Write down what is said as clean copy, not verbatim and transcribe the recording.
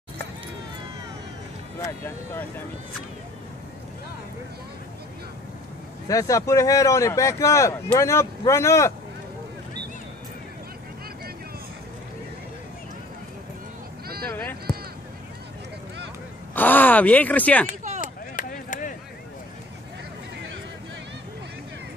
It's all right, Jack. It's all right, Sammy. Cesar, put a head on it. Back up. Run up, run up. Ah, bien, Cristian.